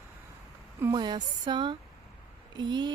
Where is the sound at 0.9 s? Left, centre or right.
Right.